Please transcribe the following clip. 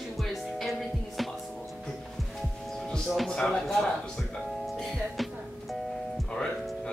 Where everything is possible. So just tap the top, just like that. All right.